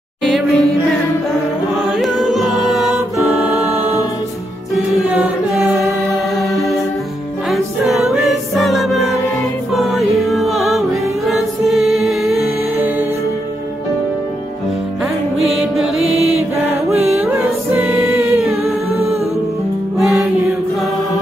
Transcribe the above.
We remember how you loved us to your death, and so we celebrate, for you are with us here. And we believe that we will see you when you come.